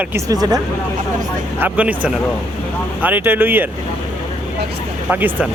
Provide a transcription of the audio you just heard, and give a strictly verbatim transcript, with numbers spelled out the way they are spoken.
আর কিসমিস এটা আফগানিস্তানের। ও, আর এটা হলো ইয়ের পাকিস্তান।